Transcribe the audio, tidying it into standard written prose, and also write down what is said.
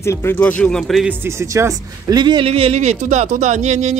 Предложил нам привезти сейчас. Левее, левее, левее, туда, туда, не-не-не.